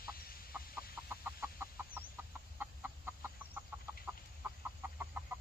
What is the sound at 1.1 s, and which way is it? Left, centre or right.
Chicken, centre.